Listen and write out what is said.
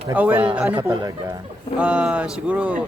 Ah, well, ano ka po, talaga? Siguro.